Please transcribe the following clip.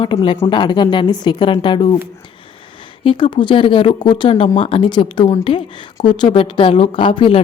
లేకుండా అడగండి అని శ్రీకర్ అంటాడు. ఇక పూజారి గారు కూర్చోండమ్మా అని చెప్తూ ఉంటే కూర్చోబెట్టడాలు కాఫీలు.